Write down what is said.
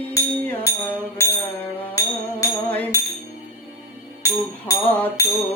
বেড়াই। প্রভাত।